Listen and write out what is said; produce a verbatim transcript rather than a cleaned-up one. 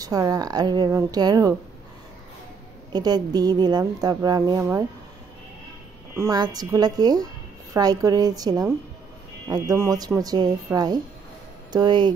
ছড়া আর এবং টেরো এটা দিয়ে দিলাম। তারপর আমি আমার মাছগুলাকে ফ্রাই করে নিয়েছিলাম, একদম মুচমুচে ফ্রাই। তো এই।